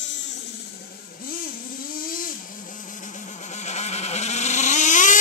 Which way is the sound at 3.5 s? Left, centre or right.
Left.